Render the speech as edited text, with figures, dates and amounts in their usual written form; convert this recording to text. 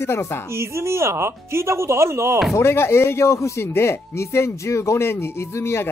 てたのさ。泉屋？聞いたことあるな。それが営業不振で、2015年に泉屋が